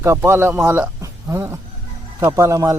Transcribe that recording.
కపాలమాల. కపాలమాల.